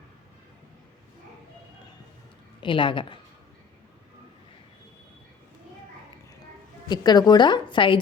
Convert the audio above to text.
ఇలాగా ఇక్కడ కూడా సైజ్.